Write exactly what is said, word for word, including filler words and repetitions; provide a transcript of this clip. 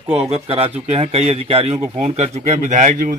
को अवगत करा चुके हैं, कई अधिकारियों को फोन कर चुके हैं, विधायक जी को।